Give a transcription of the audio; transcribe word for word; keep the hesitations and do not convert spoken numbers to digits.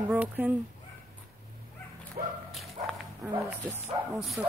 Broken. And this is also.